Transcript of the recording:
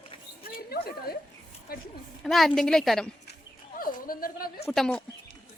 അത് ആരുടെങ്കിലും ആയിക്കാരം. കുട്ടമ്മോ.